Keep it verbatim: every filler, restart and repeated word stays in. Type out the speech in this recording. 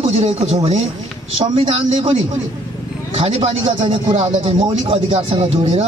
बुझिरहेको छौँ भने संविधानले पनि खानेपानीका चाहिने कुराहरूलाई चाहिँ मौलिक अधिकारसँग जोडेर।